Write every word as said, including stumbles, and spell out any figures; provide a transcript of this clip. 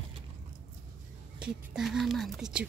Kita nanti juga.